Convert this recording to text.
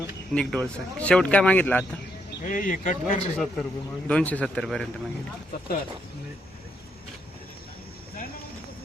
निकडोळसा. शेवट काय मागितलं आता? 270 रुपये. 270 पर्यंत मागितलं. 70.